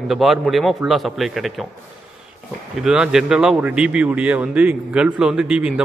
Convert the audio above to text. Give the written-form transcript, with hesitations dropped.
இந்த பார் மூலியமாக ஃபுல்லாக சப்ளை கிடைக்கும். இதுதான் ஜென்ரலாக ஒரு டிபி உடைய வந்து கல்ஃபில் வந்து டிபி இந்த